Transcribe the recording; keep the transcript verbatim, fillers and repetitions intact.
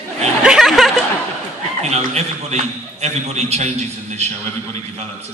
And, you know, everybody, everybody changes in this show. Everybody develops.